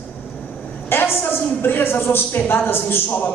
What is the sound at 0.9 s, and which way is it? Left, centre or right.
A woman's voice, left.